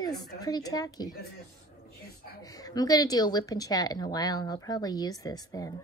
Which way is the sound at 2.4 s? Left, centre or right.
Centre.